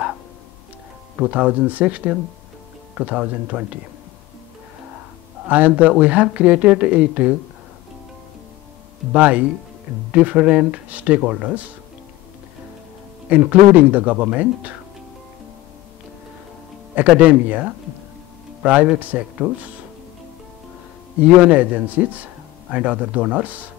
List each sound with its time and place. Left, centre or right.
1.2 s speech: right
5.5 s speech: right
9.1 s speech: right
13.3 s speech: right
16.9 s speech: right
21.2 s speech: right